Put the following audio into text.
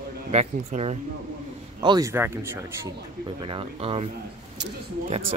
Vacuum cleaner. All these vacuums are cheap, believe it or not. That's